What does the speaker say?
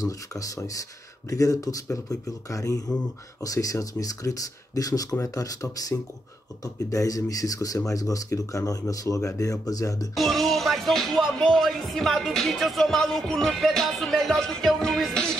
Notificações. Obrigado a todos pelo apoio e pelo carinho, rumo aos 600 mil inscritos. Deixe nos comentários top 5 ou top 10 MCs que você mais gosta aqui do canal Rimas Flow HD, rapaziada. Guru, mas não do amor, em cima do beat eu sou maluco no pedaço, melhor do que o Will Smith.